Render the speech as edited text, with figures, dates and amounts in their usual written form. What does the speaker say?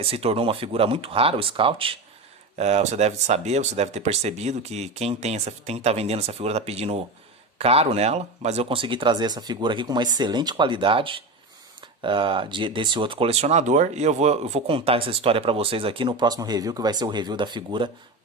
Se tornou uma figura muito rara, o Scout. Você deve saber, você deve ter percebido que quem está vendendo essa figura está pedindo caro nela, mas eu consegui trazer essa figura aqui com uma excelente qualidade desse outro colecionador, e eu vou contar essa história para vocês aqui no próximo review, que vai ser o review da figura.